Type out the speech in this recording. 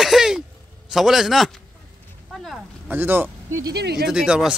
Sabole ase na? Aji to etu duita para.